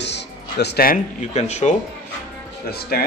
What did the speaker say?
The stand, you can show the stand.